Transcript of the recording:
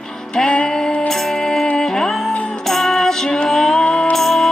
데려다 주어.